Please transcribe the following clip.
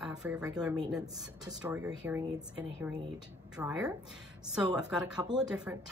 for your regular maintenance to store your hearing aids in a hearing aid dryer. So I've got a couple of different